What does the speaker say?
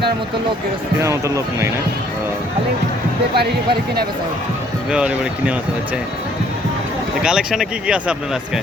কেনার মতো লোক গেরস্ত। কেনার মতো লোক নাই না? ও। খালি বেপারি বেপারি কিনা বেচা হচ্ছে। ব্যবহারে বাড়ি কিনে মাছ হচ্ছে। কালেকশনে কি কি আছে আপনার আজকে?